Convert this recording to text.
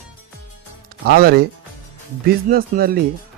ಆದರೆ ಬಿಸ್ನೆಸ್ನಲ್ಲಿ.